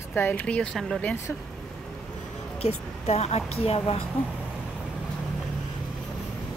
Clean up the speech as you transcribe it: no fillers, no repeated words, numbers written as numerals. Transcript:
Está el río San Lorenzo, que está aquí abajo.